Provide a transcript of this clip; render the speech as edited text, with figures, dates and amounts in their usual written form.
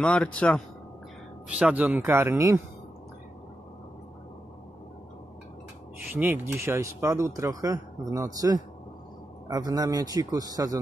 Marca w sadzonkarni. Śnieg dzisiaj spadł trochę w nocy, a w namiociku z